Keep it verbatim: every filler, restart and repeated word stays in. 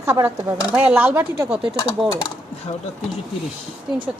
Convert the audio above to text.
খাবার রাখতে পারবেন। ভাইয়া, লাল বাটিটা কত? এটা তো বড়। হ্যাঁ, ওটা তিনশো তিরিশ। তিনশো।